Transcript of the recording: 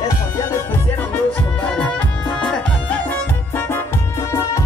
Eso, ya les pusieron luz, compadre.